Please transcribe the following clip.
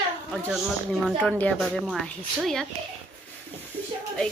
নিমন্ত্ৰণ দিয়াৰ বাবে মই আহিছোঁ ইয়াত।